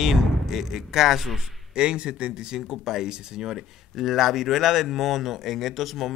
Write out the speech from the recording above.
Casos en 75 países, señores. La viruela del mono en estos momentos.